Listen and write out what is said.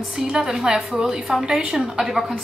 Concealer, den havde jeg fået i foundation, og det var.